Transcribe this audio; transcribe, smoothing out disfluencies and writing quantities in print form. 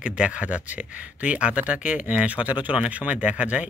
দেখা যাচ্ছে। তো এই আদাটাকে সচরাচর অনেক সময় দেখা যায়।